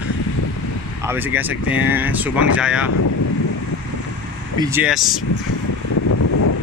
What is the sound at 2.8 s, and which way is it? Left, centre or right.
Speech, left.